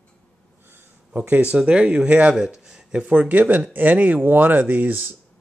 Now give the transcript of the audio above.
Okay, so there you have it. If we're given any one of these